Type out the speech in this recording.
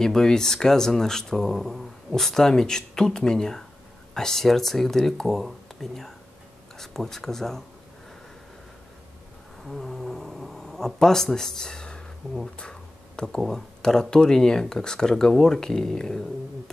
Ибо ведь сказано, что устами чтут меня, а сердце их далеко от меня, Господь сказал. Опасность вот такого тараторения, как скороговорки,